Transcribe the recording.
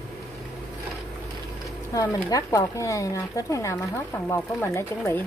Thôi mình rắc bột như này nè, tới khi nào mà hết phần bột của mình đã chuẩn bị.